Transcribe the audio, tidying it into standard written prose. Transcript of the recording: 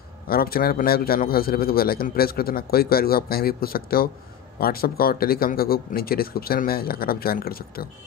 अगर आप चैनल पर नए हो तो चैनल को सब्सक्राइब करके bell icon press कर देना। कोई क्वेरी हो आप कहीं भी पूछ सकते हो। व्हाट्सअप का और टेलीग्राम का ग्रुप नीचे डिस्क्रिप्शन में जाकर आप ज्वाइन कर सकते हो।